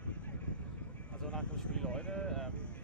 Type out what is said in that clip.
Also nach dem Spiel heute,